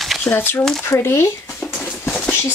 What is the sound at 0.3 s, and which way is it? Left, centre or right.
A woman's voice, left.